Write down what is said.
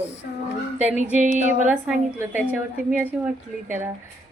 त्यांनी जे मला सांगितलं त्याच्यावरती मी अशी म्हटली त्याला.